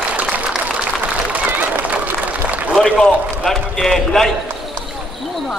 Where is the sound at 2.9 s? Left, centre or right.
Centre.